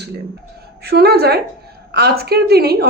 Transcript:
ছিলেন। শোনা যায় আজকের দিনেই।